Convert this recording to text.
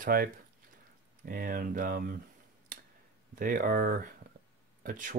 Type, and they are a